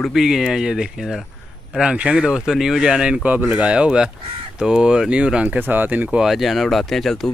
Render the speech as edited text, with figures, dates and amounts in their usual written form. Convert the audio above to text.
उड़ भी गए हैं, ये देखें ज़रा रंग शंग दोस्तों न्यू जो है ना इनको अब लगाया हुआ है, तो न्यू रंग के साथ इनको आज जो है ना उड़ाते हैं। चल तू।